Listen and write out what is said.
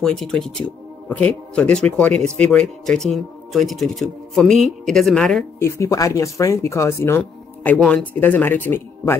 2022. Okay, so this recording is February 13, 2022. For me, it doesn't matter if people add me as friends because, you know, it doesn't matter to me. But